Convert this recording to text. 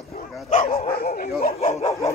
جدع. يلا خد.